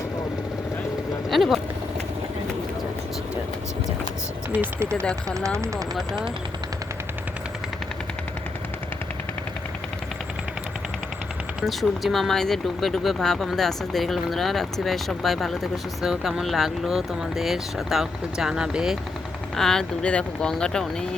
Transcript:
যাচ্ছে যাচ্ছে যাচ্ছে। নিচ থেকে দেখালাম গঙ্গাটা। সূর্যি মামা এই যে ডুববে ডুববে ভাব, আমাদের আস্তে আস্তে দেরি গেলো বন্ধুরা। রাখছি ভাই, সবাই ভালো থেকো, সুস্থ থেকো। কেমন লাগলো তোমাদের তাও একটু জানাবে। আর দূরে দেখো গঙ্গাটা অনেক।